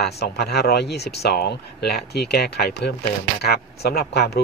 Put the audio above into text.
2522 และที่แก้ไขเพิ่มเติมนะครับสำหรับความรู้